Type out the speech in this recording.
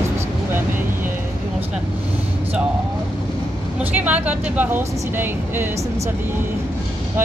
Hvis vi skal kunne være med i Rusland. Så måske meget godt, det er bare Horsens i dag, sådan så vi.